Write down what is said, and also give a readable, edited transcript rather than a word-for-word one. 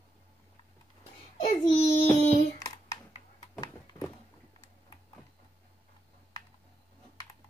Izzy.